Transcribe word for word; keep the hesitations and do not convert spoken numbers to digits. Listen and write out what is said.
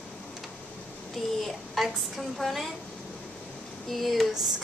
The X component, you use